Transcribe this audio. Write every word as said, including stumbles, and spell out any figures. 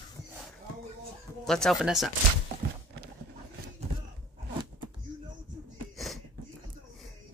Let's open this up.